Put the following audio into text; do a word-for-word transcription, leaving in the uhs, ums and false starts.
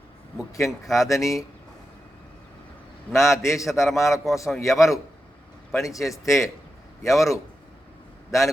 ముఖ్యం కాదని, నా దేశ ధర్మాల కోసం ఎవరు పనిచేస్తే, ఎవరు దాని.